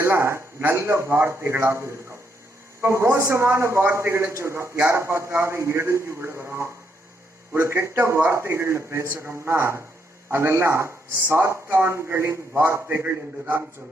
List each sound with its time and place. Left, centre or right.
0.0 s a man's voice: right
9.2 s a man's voice: right